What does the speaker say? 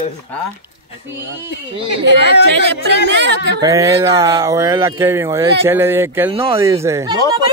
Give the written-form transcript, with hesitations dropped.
¿Ah? Sí. Mira, Chele, primero que... Hola, Kevin, oye, Chele dije que él no, dice. No, por